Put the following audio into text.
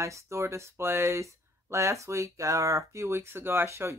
My store displays. Last week or a few weeks ago, I showed